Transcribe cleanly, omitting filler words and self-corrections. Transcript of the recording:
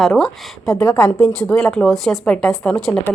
పెద్దగా కనిపించదు, ఇలా క్లోజ్ చేసి పెట్టేస్తాను. చిన్నపిల్లలు.